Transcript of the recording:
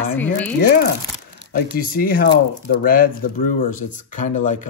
Here? Me? Yeah. Like, do you see how the Reds, the Brewers, it's kind of like